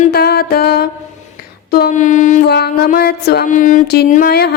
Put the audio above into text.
तात त्वं वाङ्मयस्त्वं चिन्मयः।